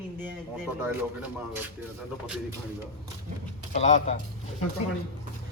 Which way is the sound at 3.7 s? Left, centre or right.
Centre.